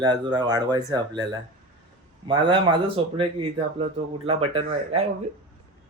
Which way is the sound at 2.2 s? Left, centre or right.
Centre.